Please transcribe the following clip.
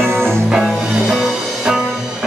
(no speech)